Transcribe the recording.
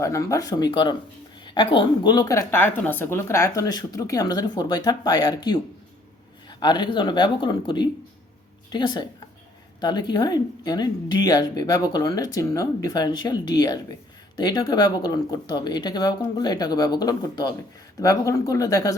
6 নম্বর সমীকরণ। এখন গোলকের একটা আয়তন আছে, গোলকের আয়তনের সূত্র কি আমরা জানি 4/3 পাই আর কিউব। আর এটাকে যদি আমরা ব্যবকলন করি, ঠিক আছে, তাহলে কি হয়, এখানে ডি আসবে, ব্যবকলনের চিহ্ন ডিফারেন্সিয়াল ডি আসবে। তো এটাকে ব্যবকলন করতে হবে, এটাকে ব্যবকলন করলে এটাকে ব্যবকলন করতে হবে। তো ব্যবকলন করলে দেখা যায়।